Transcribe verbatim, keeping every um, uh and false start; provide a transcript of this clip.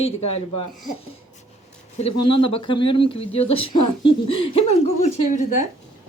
Galiba. Telefondan da bakamıyorum ki videoda şu an. Hemen Google çeviriden.